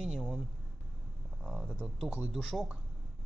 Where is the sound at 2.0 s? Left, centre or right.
Right.